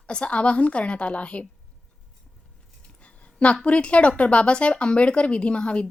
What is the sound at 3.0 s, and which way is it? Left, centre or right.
A woman's voice, left.